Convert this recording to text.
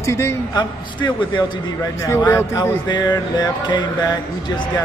LTD? I'm still with LTD right now. Still with LTD? I was there, left, came back. We just got